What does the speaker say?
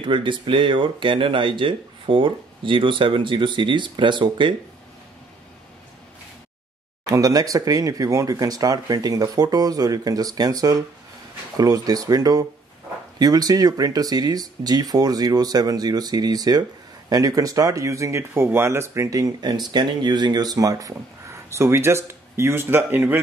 It will display your Canon IJ4070 series. Press OK. On the next screen, if you want, you can start printing the photos, or you can just cancel, close this window. You will see your printer series G4070 series here, and you can start using it for wireless printing and scanning using your smartphone. So we just used the inbuilt